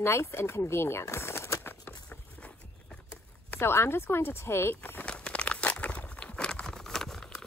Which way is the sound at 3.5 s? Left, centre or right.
Left.